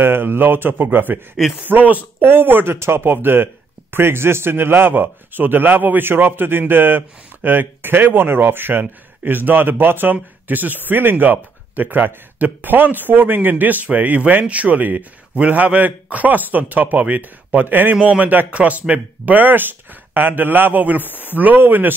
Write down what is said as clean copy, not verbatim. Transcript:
Low topography. It flows over the top of the pre-existing lava. So the lava which erupted in the K1 eruption is now the bottom. This is filling up the crack. The pond forming in this way eventually will have a crust on top of it, but any moment that crust may burst and the lava will flow in a